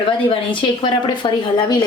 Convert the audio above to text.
દેવાની છે. એકવાર આપણે ફરી હલાવી.